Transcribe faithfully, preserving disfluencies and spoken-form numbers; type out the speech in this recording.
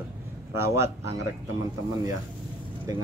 Rawat anggrek teman-teman ya.